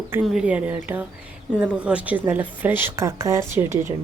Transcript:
Cooking video ആണ് കേട്ടോ. ഇന്ന് നമുക്ക് കുറച്ച് നല്ല ഫ്രഷ് കക്കയിറച്ചി കിട്ടിയിട്ടുണ്ട്.